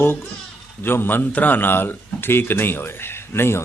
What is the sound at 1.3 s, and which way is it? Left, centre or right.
Speech, left.